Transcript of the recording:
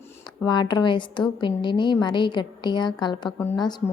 Water వేస్తూ పిండిని మరీ గట్టిగా కలపకుండా.